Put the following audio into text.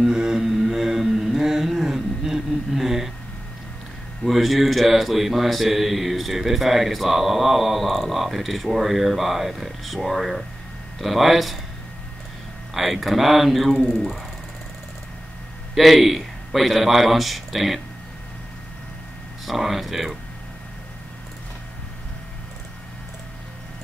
Would you just leave my city, you stupid faggots? La la la la la la. Pictish warrior, buy Pictish warrior. Did I buy it? I command you. Yay! Wait, did I buy a bunch? Dang it. That's not what I meant to do.